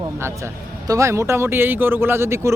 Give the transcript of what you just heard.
আচ্ছা, তো ভাই মোটামুটি এই গরুগুলা যদি